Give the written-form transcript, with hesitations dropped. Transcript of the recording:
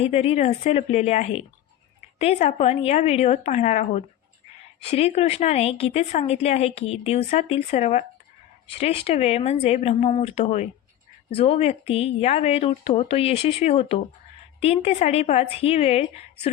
काहीतरी रहस्य लपलेले आहे, तेच आपण या व्हिडिओत पाहणार आहोत. श्रीकृष्णाने गीतेत सांगितले आहे की दिवसातील सर्वात श्रेष्ठ वेळ म्हणजे ब्रह्ममुहूर्त होय. जो व्यक्ती या वेळेत उठतो तो यशस्वी होतो. 3 ते 5:30 ही वेळ.